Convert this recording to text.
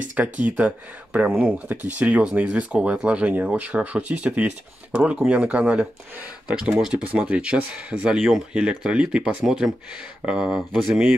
Есть какие-то прям, ну, такие серьезные известковые отложения. Очень хорошо чистят. Есть ролик у меня на канале, так что можете посмотреть. Сейчас зальем электролит и посмотрим, возымеет.